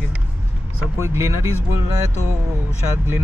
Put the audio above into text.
सब कोई ग्लेनरीज बोल रहा है तो शायद।